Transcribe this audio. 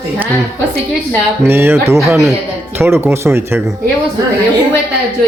હા, પછી કેટલા ને એ ધુહાનું થોડુંક ઓછું થઈ ગયું. એવું શું થાય? એવું હોય.